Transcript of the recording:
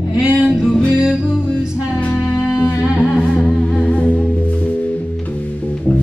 And the river was high.